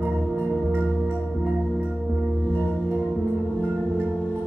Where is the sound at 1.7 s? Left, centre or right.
Right.